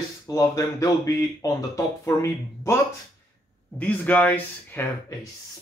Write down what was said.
Love them, they'll be on the top for me, but these guys have a